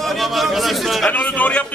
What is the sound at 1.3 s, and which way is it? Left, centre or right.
Speech, centre.